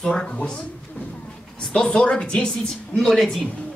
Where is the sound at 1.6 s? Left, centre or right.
Centre.